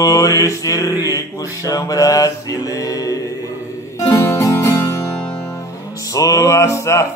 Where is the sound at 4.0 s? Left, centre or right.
Left.